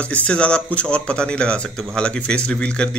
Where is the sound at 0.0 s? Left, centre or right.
Centre.